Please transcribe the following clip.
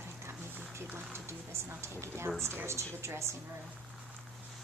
I thought maybe if you'd like to do this, and I'll take you Look at the bird cage. downstairs to the dressing room.